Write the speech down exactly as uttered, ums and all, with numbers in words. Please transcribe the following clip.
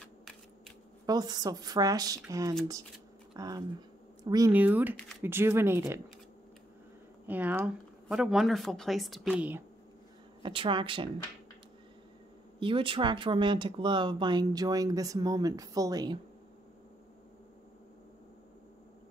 Both so fresh and um, renewed, rejuvenated. You know, what a wonderful place to be. Attraction. You attract romantic love by enjoying this moment fully.